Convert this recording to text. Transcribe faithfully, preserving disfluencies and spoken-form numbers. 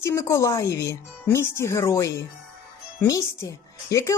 Миколаєві, місті герої, місті, яке